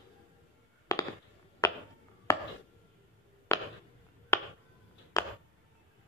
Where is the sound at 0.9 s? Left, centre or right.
Centre.